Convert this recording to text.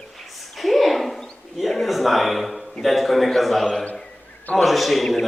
З ким? Я не знаю, дядько не казали. А може, ще й не.